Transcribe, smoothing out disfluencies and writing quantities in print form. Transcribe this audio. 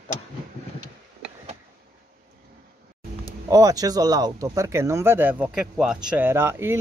Ho acceso l'auto perché non vedevo che qua c'era il